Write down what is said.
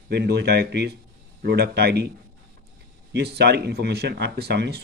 Windows directories, product ID, ये सारी information आपके सामने।